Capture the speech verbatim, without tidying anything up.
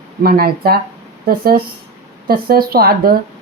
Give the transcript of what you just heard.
म्हणायचा. तसं तसं स्वाद.